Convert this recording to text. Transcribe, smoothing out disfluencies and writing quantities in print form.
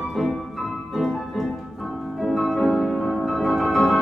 (no speech)